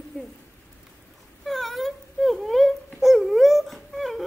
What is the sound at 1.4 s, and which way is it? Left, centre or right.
Wail, centre.